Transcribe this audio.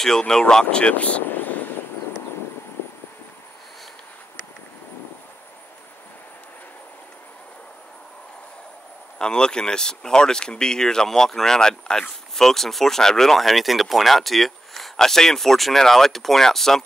Shield, no rock chips. I'm looking as hard as can be here as I'm walking around. Folks, unfortunately, I really don't have anything to point out to you. I say unfortunate, I like to point out something.